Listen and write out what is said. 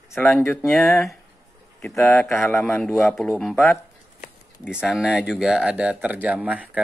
Selanjutnya kita ke halaman 24. Di sana juga ada terjemah.